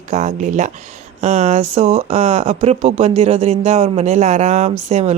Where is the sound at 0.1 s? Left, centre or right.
Right.